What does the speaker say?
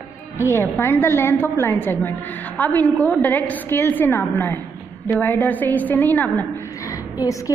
ये है find the length of line segment. अब इनको डायरेक्ट स्केल से नापना है, डिवाइडर से इससे नहीं नापना, स्केल।